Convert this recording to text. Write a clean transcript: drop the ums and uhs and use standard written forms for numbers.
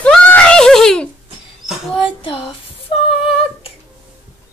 Flying! What the fuck?